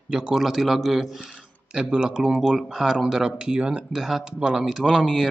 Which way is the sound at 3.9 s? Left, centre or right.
Centre.